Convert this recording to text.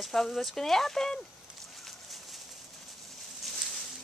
That's probably what's going to happen.